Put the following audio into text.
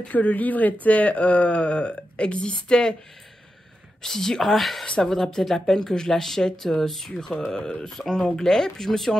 Que le livre existait, je me suis dit, ah, ça vaudra peut-être la peine que je l'achète en anglais. Puis je me suis